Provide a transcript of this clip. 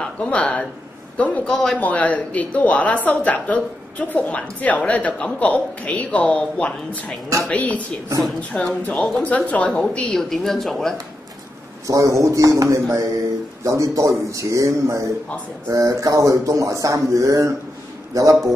咁啊，咁嗰位網友亦都話啦，收集咗祝福文之後咧，就感覺屋企個運程啊，比以前順暢咗。咁想再好啲，要點樣做咧？再好啲咁，你咪有啲多餘錢，咪交去東華三院有一部。